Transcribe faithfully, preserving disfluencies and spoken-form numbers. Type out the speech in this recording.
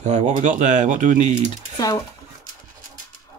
Right, what we got there? What do we need? So.